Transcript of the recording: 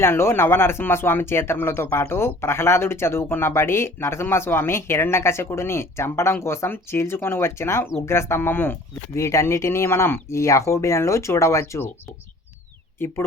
లో నవనరసింహస్వామి క్షేత్రములతో పాటు ప్రహ్లాదుడు చదువుకున్న బడి, నరసింహస్వామి హిరణ్యకశిపుడిని చంపడం కోసం చీల్చుకొని వచ్చిన ఉగ్రస్తంభము, వీటన్నిటినీ మనం ఈ అహోబిలంలో చూడవచ్చు. ఇప్పుడు.